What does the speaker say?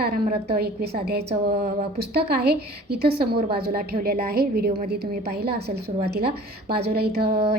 सारामृत 21 अध्यायाचं पुस्तक आहे. इथं समोर बाजूला ठेवलेलं आहे. व्हिडिओमध्ये तुम्ही पाहिलं असेल सुरुवातीला. बाजूला इथं.